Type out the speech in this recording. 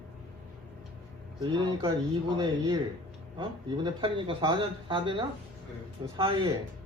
1이니까 2분의 1, 어? 2분의 8이니까 4냐? 4 되냐? 네. 4에.